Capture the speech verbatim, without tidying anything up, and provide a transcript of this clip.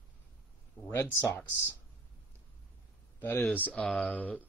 Red Sox. That is uh,